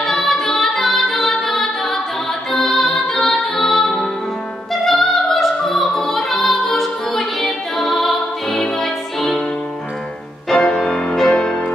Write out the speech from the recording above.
Да-да-да-да-да-да-да-да-да. Травушку, муравушку не таптывать.